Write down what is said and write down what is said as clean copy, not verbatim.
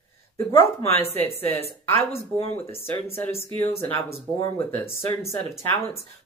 The growth mindset says, I was born with a certain set of skills and I was born with a certain set of talents.